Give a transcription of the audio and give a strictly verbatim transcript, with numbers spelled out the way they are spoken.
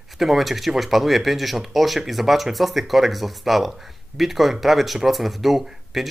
W tym momencie chciwość panuje pięćdziesiąt osiem i zobaczmy, co z tych korekt zostało. Bitcoin prawie trzy procent w dół,